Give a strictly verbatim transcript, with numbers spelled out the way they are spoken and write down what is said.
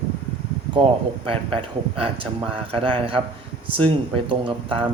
ก็ หกแปดแปดหก อาจจะมาก็ได้นะครับ ซึ่งไปตรงกับตาม